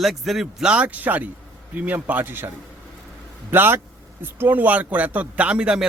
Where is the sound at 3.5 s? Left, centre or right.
Right.